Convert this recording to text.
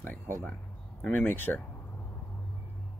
Like, hold on. Let me make sure.